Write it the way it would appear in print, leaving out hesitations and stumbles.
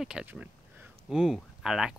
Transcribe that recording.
Catchment. Ooh, I like